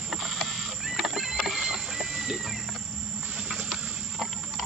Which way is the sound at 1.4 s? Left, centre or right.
Centre.